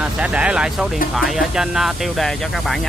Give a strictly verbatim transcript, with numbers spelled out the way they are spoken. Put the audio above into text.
Sẽ để lại số điện thoại ở trên tiêu đề cho các bạn nha.